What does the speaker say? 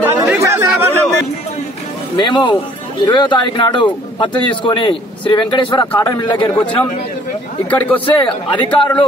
మేము 20వ తారీఖు నాడు పత్తి తీసుకొని శ్రీ వెంకటేశ్వర కాటన్ మిల్ దగ్గరికి వచ్చినాం. ఇక్కడికి వస్తే అధికారులు.